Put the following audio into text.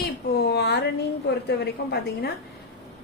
இப்போது ஆரணின்னு பொறுத்த வரைக்கும் பார்த்தீங்கன்னா